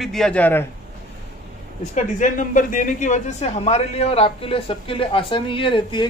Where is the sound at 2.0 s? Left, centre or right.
Left.